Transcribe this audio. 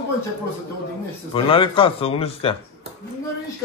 Bănci acolo să te odihnești. Păi n-are casă, unde să stea? Nu are nici.